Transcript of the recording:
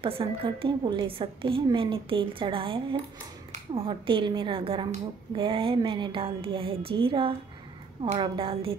पसंद करते हैं वो ले सकते हैं। मैंने तेल चढ़ाया है और तेल मेरा गर्म हो गया है। मैंने डाल दिया है जीरा और अब डाल देती।